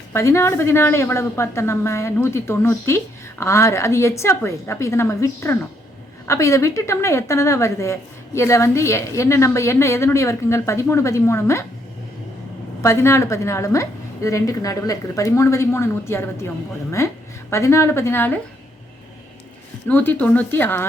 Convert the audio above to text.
14 14 எவ்வளவு பார்த்தோம் நம்ம? 196. அது எச்சா போயிடுது. அப்போ இதை நம்ம விட்டுறணும். அப்போ இதை விட்டுட்டோம்னா எத்தனை தான் வருது? இதில் வந்து என்ன நம்ம என்ன எதனுடைய வர்க்கங்கள்? 13 13 14 14 இது ரெண்டுக்கு நடுவில் இருக்குது. 13 13 169, 14 14 196.